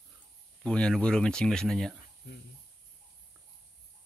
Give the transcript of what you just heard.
Punya nu beureum mencing geus nanya.